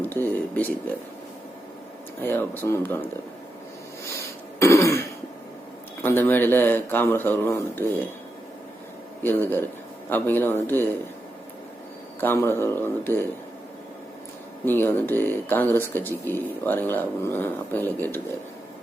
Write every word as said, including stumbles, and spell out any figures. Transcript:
வந்துட்டு பேசியிருக்காரு ஐயா பசும்பொன் முத்துராமலிங்கத்தேவர். அந்த மேடையில் காமராஜ் அவர்களும் வந்துட்டு இருந்திருக்காரு. அப்படிங்கிற வந்துட்டு காமராஜ் அவர்கள் வந்துட்டு நீங்கள் வந்துட்டு காங்கிரஸ் கட்சிக்கு வரீங்களா அப்படின்னு அப்பங்களை கேட்டிருக்காரு.